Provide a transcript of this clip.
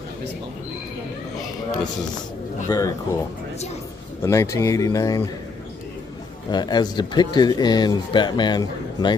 This is very cool. The 1989, as depicted in Batman